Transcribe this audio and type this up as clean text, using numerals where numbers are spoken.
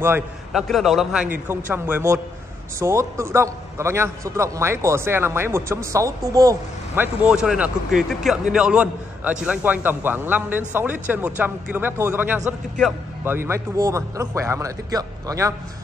10, đăng ký lần đầu năm 2011, số tự động các bác nhá. Số tự động, máy của xe là máy 1.6 turbo, máy turbo cho nên là cực kỳ tiết kiệm nhiên liệu luôn. Chỉ loanh quanh tầm khoảng 5 đến 6 lít trên 100 km thôi các bác nhá, rất tiết kiệm bởi vì máy turbo mà rất là khỏe mà lại tiết kiệm các bác nhá.